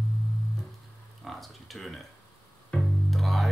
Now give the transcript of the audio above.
Also die Töne 3,